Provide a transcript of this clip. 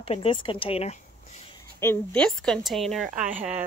In this container, I have